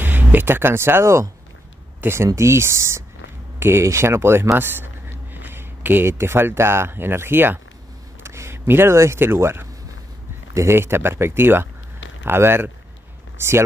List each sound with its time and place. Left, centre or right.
0.0 s speech: right
2.0 s a sound: right
2.2 s speech: right